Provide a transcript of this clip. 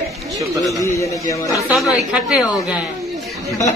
शुक्र। और सब इकट्ठे हो गए।